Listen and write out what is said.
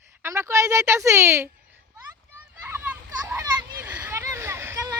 আমরা কই যাইতাছি?